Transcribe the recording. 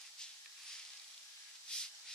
(no speech)